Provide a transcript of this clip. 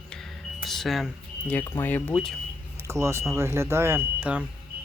Все як має бути, класно виглядає та.